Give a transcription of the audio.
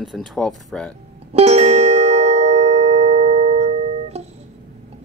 And 12th fret.